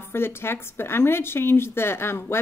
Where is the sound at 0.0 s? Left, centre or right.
Left.